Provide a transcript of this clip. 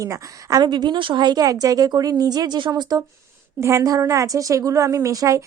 না। আমি বিভিন্ন সহায়িকা এক জায়গায় করি, নিজের যে সমস্ত ধ্যান ধারণা আছে সেগুলো আমি মেশাই।